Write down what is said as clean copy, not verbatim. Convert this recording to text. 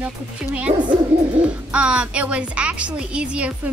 Milk with two hands. It was actually easier for